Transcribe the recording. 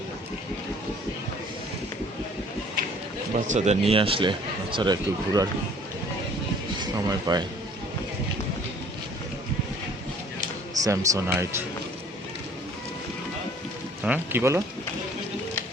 বাচ্চাদের নিয়ে আসলে বাচ্চারা একটু ঘোরার সময় পায়। স্যামসোনাইট, হ্যাঁ কি বলো?